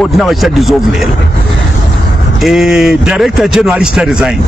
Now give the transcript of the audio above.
Nabachita dissolve lelo. Director General alichita resign.